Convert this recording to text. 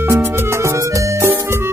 (no speech)